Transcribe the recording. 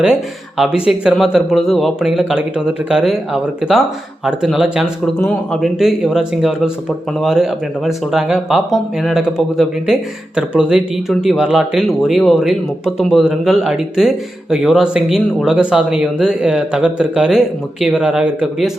அபிஷேக் சர்மா தற்பொழுது ஓப்பனிங்கில் கலக்கிட்டு வந்துட்டு இருக்காரு. அவருக்கு தான் அடுத்து நல்லா சான்ஸ் கொடுக்கணும் அப்படின்ட்டு யுவராஜ் சிங் அவர்கள் சப்போர்ட் பண்ணுவார் அப்படின்ற மாதிரி சொல்கிறாங்க. பார்ப்போம் என்ன நடக்க போகுது அப்படின்ட்டு. தற்பொழுது T20 வரலாற்றில் ஒரே ஓவரில் 39 ரன்கள் அடித்து யுவராஜ் சிங்கின் உலக சாதனையை வந்து தகர்த்திருக்காரு முக்கிய வீரராக இருக்கக்கூடிய.